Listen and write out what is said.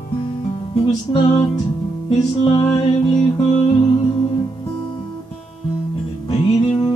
It was not his livelihood, and it made him.